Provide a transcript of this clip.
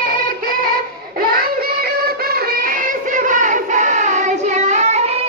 के रंग रूप वेश भाषा चाहे।